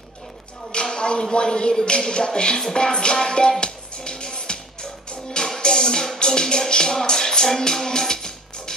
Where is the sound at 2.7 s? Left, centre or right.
Left.